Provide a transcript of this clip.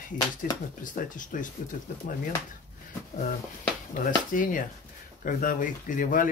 И, естественно, представьте, что испытывает в этот момент растения, когда вы их переваливаете.